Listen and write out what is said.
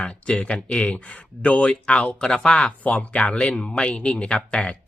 เจอกันเอง โดยอัลการาฟาฟอร์มการเล่นไม่นิ่งนะครับแต่